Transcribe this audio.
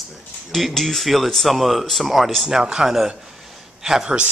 Do you feel that some artists now kind of have her